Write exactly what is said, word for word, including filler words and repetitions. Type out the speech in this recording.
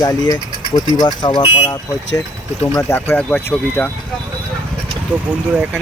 জ্বালিয়ে প্রতিবাদ সভা করা হচ্ছে। তো তোমরা দেখো একবার ছবিটা। তো বন্ধুরা, এখানে।